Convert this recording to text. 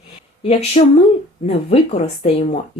Якщо ми не використаємо